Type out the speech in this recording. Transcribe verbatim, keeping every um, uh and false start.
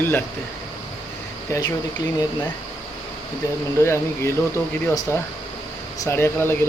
लागते, त्याशिवाय ते क्लीन येत नाही. त्या मंडळी, आम्ही गेलो होतो किती वाजता? साडे अकराला गेलो.